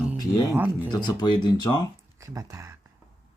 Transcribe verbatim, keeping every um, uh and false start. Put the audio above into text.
Pięknie. To co, pojedynczo? Chyba tak.